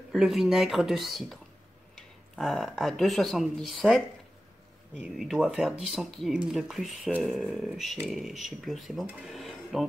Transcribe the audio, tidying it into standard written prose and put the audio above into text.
Le vinaigre de cidre à 2,77. Il doit faire 10 centimes de plus chez Bio, c'est bon. Donc.